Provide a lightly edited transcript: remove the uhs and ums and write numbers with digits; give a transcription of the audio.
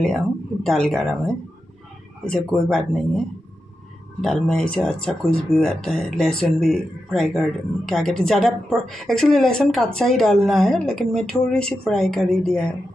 लिया हूँ। दाल गरम है, ऐसे कोई बात नहीं है। दाल में ऐसे अच्छा खुशबू आता है। लहसुन भी फ्राई कर, क्या कहते हैं, ज़्यादा एक्चुअली लहसुन कच्चा ही डालना है, लेकिन मैं थोड़ी सी फ्राई कर ही दिया है।